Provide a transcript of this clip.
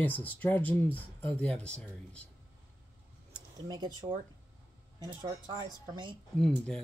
Against the stratagems of the adversaries. To make it short, in a short size for me. Yeah,